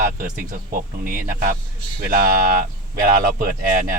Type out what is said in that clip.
เกิดสิ่งสกปรกตรงนี้นะครับ เวลาเราเปิดแอร์เนี่ย